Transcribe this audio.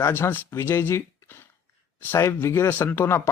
રાજહંસ વિજયજી સાહેબ વગેરે સંતોના.